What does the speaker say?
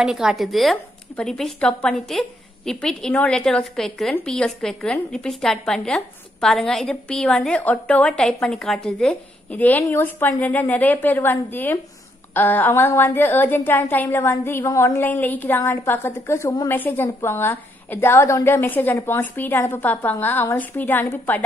பண்ணி காட்டுது. இப்போ ரிப்பீட் ஸ்டாப் பண்ணிட்டு ரிப்பீட் இன்னொரு லெட்டர் ஒஸ்க்கு வைக்கிறேன், பி ஒஸ்க்கு வைக்கிறேன். ரிப்பீட் ஸ்டார்ட் பண்ணுறேன். பாருங்க, இது பி வந்து ஒட்டோவா டைப் பண்ணி காட்டுது. இது ஏன் யூஸ் பண்ணுறேன்னா நிறைய பேர் வந்து அவங்க வந்து அர்ஜென்ட்டான டைம்ல வந்து இவங்க ஆன்லைன்ல ஈக்கிறாங்கன்னு பார்க்கறதுக்கு சும்மா மெசேஜ் அனுப்புவாங்க. ஏதாவது ஒன்று மெசேஜ் அனுப்புவாங்க, ஸ்பீட் அனுப்ப பார்ப்பாங்க. அவங்க ஸ்பீடாக அனுப்பி.